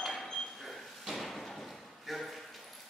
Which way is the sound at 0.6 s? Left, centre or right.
Centre.